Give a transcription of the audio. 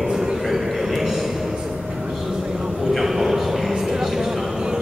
Trevor Gillies, 4 jump faults and 6 time.